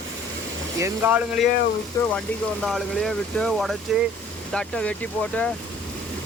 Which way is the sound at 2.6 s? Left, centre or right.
Centre.